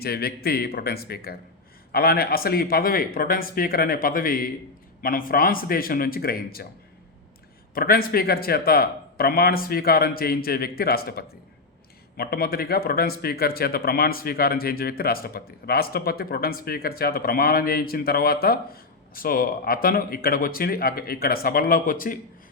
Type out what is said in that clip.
వ్యక్తి pro tem speaker. అలానే అసలు ఈ పదవి, pro tem speaker అనే పదవి మనం ఫ్రాన్స్ దేశం నుంచి గ్రహించాం. Pro tem speaker చేత ప్రమాణ స్వీకారం చేయించే వ్యక్తి రాష్ట్రపతి. మొట్టమొదటిగా pro tem speaker చేత ప్రమాణ స్వీకారం చేయించే వ్యక్తి రాష్ట్రపతి. రాష్ట్రపతి pro tem speaker చేత ప్రమాణం చేయించిన తర్వాత, సో అతను ఇక్కడికి వచ్చి, ఇక్కడ సభల్లోకి వచ్చి.